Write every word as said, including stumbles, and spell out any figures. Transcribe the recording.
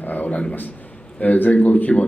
おられます。全国規模。